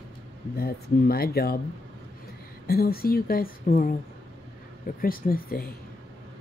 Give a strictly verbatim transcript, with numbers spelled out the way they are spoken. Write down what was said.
That's my job. And I'll see you guys tomorrow for Christmas Day.